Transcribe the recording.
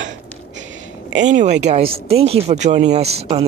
Anyway, guys, thank you for joining us on